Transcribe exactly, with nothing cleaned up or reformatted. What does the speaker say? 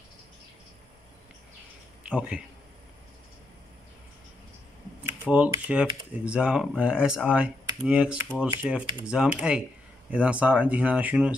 Okay، full shift exam S I next full shift exam A. إذا صار عندي هنا شنو؟